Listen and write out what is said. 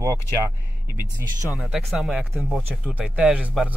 Łokcia i być zniszczone. Tak samo jak ten boczek tutaj też jest bardzo